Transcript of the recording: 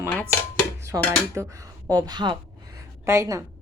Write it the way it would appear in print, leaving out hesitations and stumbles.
মাছ সবারই তো অভাব, তাই না?